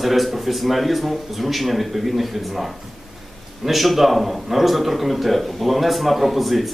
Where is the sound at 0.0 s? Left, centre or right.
Centre.